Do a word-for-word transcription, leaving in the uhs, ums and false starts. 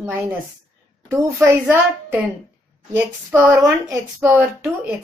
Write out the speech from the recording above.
Minus two fives are ten, x power one, x power two, x.